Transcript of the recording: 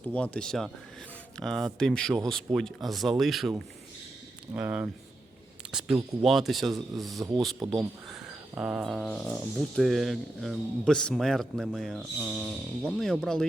Користуватися тим, що Господь залишив, спілкуватися з Господом, бути безсмертними. Вони обрали.